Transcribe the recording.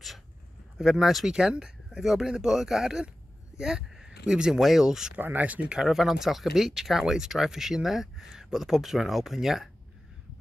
Have you had a nice weekend? Have you all been in the beer garden? Yeah. We was in Wales, got a nice new caravan on Talca Beach. Can't wait to try fishing there. But the pubs weren't open yet.